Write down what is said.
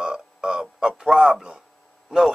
a problem. No,